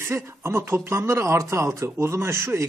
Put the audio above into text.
Ama toplamları artı 6. O zaman şu